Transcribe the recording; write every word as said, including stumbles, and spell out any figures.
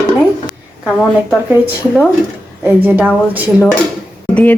নেই, কারণ অনেক তরকারি ছিল, এই যে ডাউল ছিল। দিয়ে।